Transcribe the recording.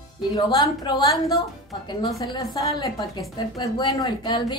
Y lo van probando para que no se les sale, para que esté pues bueno el caldito.